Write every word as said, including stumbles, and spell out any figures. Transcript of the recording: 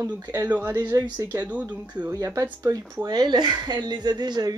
Donc elle aura déjà eu ses cadeaux, donc il euh, n'y a pas de spoil pour elle, elle les a déjà eus.